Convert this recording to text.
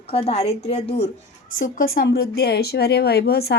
दारिद्र्य दूर, सुख समृद्धी ऐश्वर वैभव.